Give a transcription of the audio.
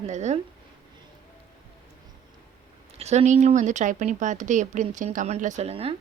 இருந்தது. ஸோ நீங்களும் வந்து ட்ரை பண்ணி பார்த்துட்டு எப்படி இருந்துச்சுன்னு கமெண்ட்டில் சொல்லுங்கள்.